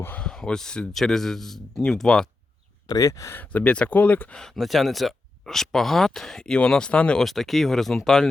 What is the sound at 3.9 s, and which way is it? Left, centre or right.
Speech, left.